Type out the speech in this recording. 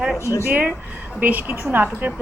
ঈদের বেশ কিছু নাটকের।